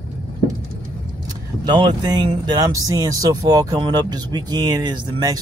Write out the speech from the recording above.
The only thing that I'm seeing so far coming up this weekend is the Max